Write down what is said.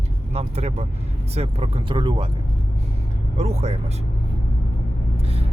Нам треба це проконтролювати. Рухаємось.